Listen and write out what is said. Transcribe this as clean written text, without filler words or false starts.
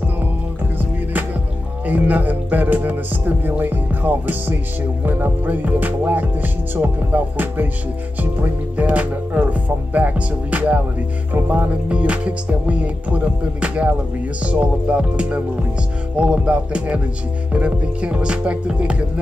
Cause we together, ma. Ain't nothing better than a stimulating conversation. When I'm ready to black, then she talking about probation. She bring me down to earth, I'm back to reality. Reminding me of pics that we ain't put up in the gallery. It's all about the memories, all about the energy. And if they can't respect it, they can.